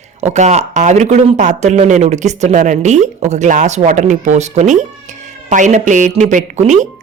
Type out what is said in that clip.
ఒక ఆవిరికుడుం పాత్రలో నేను ఉడికిస్తున్నానండి. ఒక గ్లాస్ వాటర్ని పోసుకొని పైన ప్లేట్ని పెట్టుకుని